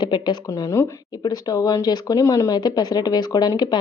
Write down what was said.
పెట్టేసుకున్నాను. ఇప్పుడు stove on చేసుకుని మనమైతే పెసరట్టు వేసుకోవడానికి.